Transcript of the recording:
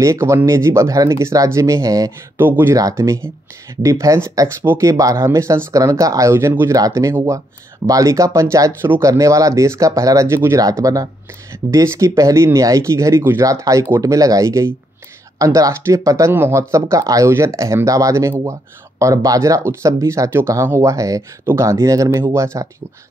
Lake वन्यजीव अभ्यारण्य किस राज्य में है? तो गुजरात में है। डिफेंस एक्सपो के 12वें संस्करण का आयोजन गुजरात में हुआ। बालिका पंचायत शुरू करने वाला देश का पहला राज्य गुजरात बना। देश की पहली न्याय की घड़ी गुजरात हाई कोर्ट में लगाई गई। अंतर्राष्ट्रीय पतंग महोत्सव का आयोजन अहमदाबाद में हुआ। और बाजरा उत्सव भी साथियों कहाँ हुआ है? तो गांधीनगर में हुआ है साथियों।